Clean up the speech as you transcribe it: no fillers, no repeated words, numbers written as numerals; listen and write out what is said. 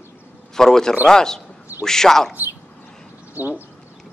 فروة الراس والشعر.